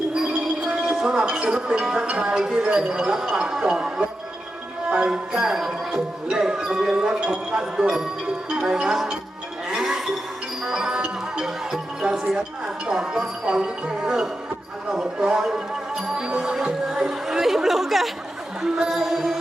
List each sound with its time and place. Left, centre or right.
0.1 s speech: centre
9.6 s music: centre
12.0 s speech: centre
18.6 s music: centre